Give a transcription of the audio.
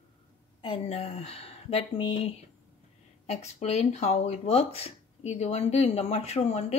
And let me explain how it works. இது வந்து இந்த மஷ்ரூம் வந்து.